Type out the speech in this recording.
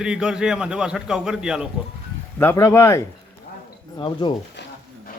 ઘર છે, એમાં દવા છંટકાવ કરી દે આ લોકો. દાપડાભાઈ, આવજો.